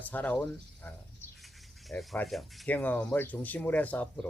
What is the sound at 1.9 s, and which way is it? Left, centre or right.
Speech, centre.